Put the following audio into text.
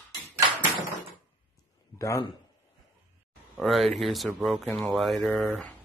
Done. Alright, here's a broken lighter.